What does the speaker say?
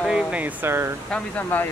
Good evening, sir. Tell me something about